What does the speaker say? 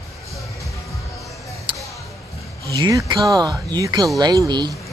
Ukulele.